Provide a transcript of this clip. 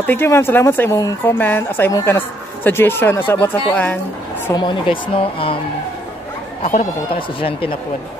Thank you, ma'am. Salamat sa imong comment, sa imong kana suggestion sa about sa kuan. So mao ni guys no, ako na pupunta na estudyante na po.